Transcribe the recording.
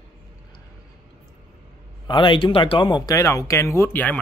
Ở đây chúng ta có một cái đầu Kenwood giải mã.